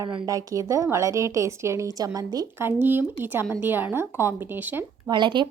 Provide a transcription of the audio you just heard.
ഉണ്ടാക്കിയത്. വളരെ ടേസ്റ്റിയാണ് ഈ ചമ്മന്തി. കഞ്ഞിയും ഈ ചമ്മന്തിയാണ് കോമ്പിനേഷൻ. വളരെ